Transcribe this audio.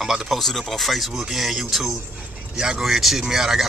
I'm about to post it up on Facebook and YouTube. Y'all go ahead and check me out. I got